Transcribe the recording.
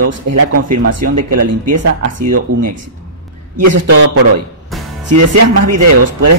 Es la confirmación de que la limpieza ha sido un éxito. Y eso es todo por hoy. Si deseas más videos, puedes